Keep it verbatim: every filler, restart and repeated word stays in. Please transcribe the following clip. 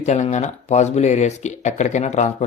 Telangana possible ఏరియాస్కి ఎక్కడికైనా transport.